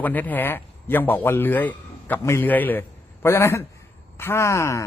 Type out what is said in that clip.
กันแท้ๆยังบอกว่าเลื้อยกับไม่เลื้อยเลย เพราะฉะนั้น ถ้า